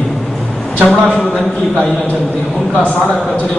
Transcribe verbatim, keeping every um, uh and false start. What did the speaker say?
चमड़ा शोधन की इकाइयाँ चलती हैं, उनका सारा कचरे।